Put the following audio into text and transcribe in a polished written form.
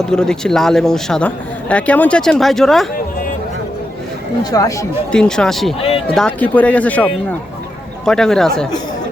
গরু দেখছি লাল এবং সাদা। কেমন চাচ্ছেন ভাই জোড়া? 380। 380। দাঁত কি পড়ে গেছে সব? না। কয়টা করে আছে?